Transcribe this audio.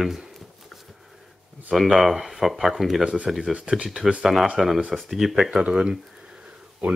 Sonderverpackung hier, das ist ja dieses Titty Twister nachher, dann ist das Digipack da drin. Und